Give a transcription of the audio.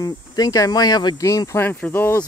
Think I might have a game plan for those.